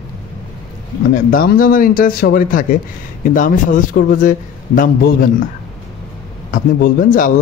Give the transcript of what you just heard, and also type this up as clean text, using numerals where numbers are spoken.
মানে দাম জানার ইন্টারেস্ট সবারই থাকে, কিন্তু আমি সাজেস্ট করবো যে দাম বলবেন না। আপনি বলবেন যে আল্লাহ।